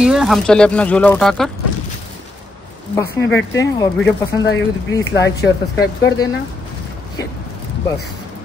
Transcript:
हम चले अपना झोला उठाकर बस में बैठते हैं। और वीडियो पसंद आई होगी तो please like share subscribe कर देना। बस।